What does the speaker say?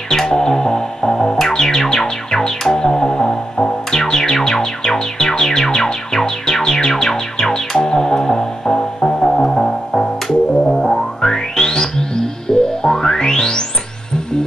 (no speech)